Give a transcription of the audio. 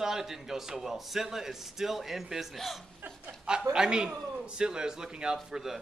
Thought it didn't go so well. Sitla is still in business. I mean, Sitla is looking out for the